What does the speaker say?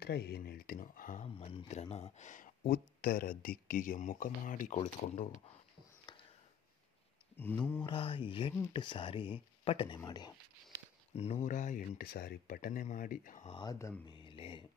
ಏನು ಹೇಳ್ತೀನೋ ಆ ಮಂತ್ರನ ಉತ್ತರ ದಿಕ್ಕಿಗೆ ಮುಖ ಮಾಡಿ ಕುಳಿತುಕೊಂಡು 108 ಸಾರಿ ಪಠನೆ ಮಾಡಿ. 108 ಸಾರಿ ಪಠನೆ ಮಾಡಿ ಆದ ಮೇಲೆ.